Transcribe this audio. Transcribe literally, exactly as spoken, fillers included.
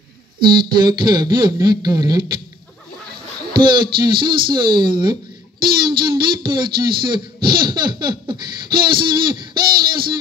এতিয়া খাবি আমি গুলি। পঁচিশশো ষোলো, তিনজন বি পঁচিশশো। হাসিবি হাসিবি।